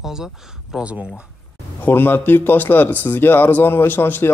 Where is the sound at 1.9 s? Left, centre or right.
Left.